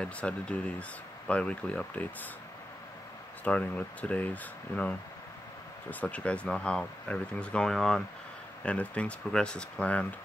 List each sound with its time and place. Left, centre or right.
0.0 s speech: centre
3.4 s speech: centre
8.6 s speech: centre